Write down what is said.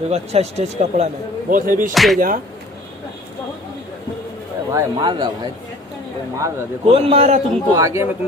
देखो अच्छा स्टेज कपड़ा में, बहुत हेवी स्टेज है। हाँ। भाई मार रहा भाई, कोई मार रहा, देखो। कौन मारा तुमको? आगे में तुम।